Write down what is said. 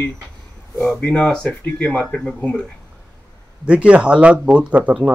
बिना सेफ्टी के मार्केट में घूम रहे हैं। देखिए, हालात बहुत खतरनाक।